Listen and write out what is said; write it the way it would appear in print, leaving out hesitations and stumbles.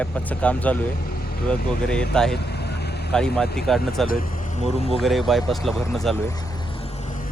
बायपासचं काम चालू आहे. ट्रक वगैरे येत आहेत, काळी माती काढणं चालू आहे, मुरुम वगैरे बायपासला भरणं चालू आहे.